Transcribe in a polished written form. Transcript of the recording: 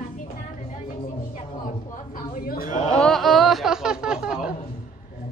ติดตามเลยเด้อ ยังสิมีอยากกอดผัวเขาอยู่ เออ เออ อยากกอดผัวเขา